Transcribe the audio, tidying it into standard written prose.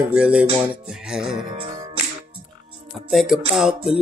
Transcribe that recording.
Really wanted to have. I think about the